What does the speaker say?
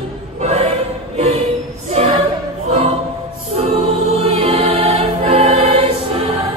为民先锋，夙夜飞。